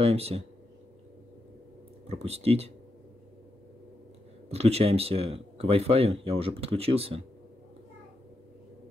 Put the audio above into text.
Пропустить. Подключаемся к Wi-Fi. Я уже подключился.